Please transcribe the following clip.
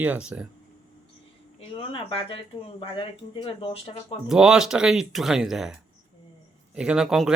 আছে। এগুলো না বাজারে, একটু বাজারে কিনতে গেলে 10 টাকা কত? 10 টাকা একটুখানি দেয়, এখানে কম করে।